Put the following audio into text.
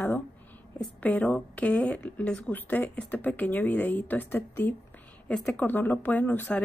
Espero que les guste este pequeño videíto, este tip. Este cordón lo pueden usar.